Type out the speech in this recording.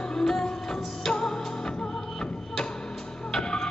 Descansó.